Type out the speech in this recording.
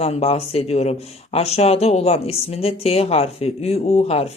Bahsediyorum. Aşağıda olan isminde T harfi, Ü, U harfi.